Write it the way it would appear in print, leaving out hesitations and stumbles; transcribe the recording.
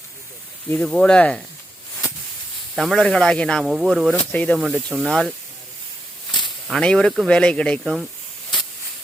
இதுபோல தமிழர்களாகிய நாம் ஒவ்வொருவரும் செய்தோம் என்று சொன்னால் அனைவருக்கும் வேலை கிடைக்கும்.